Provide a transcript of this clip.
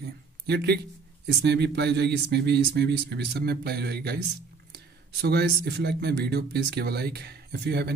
ये ट्रिक इसमें भी अप्लाई हो जाएगी, इसमें भी, इसमें भी, इसमें भी, सब में अप्लाई हो जाएगी guys. So guys, if you like my video please give a like. If you have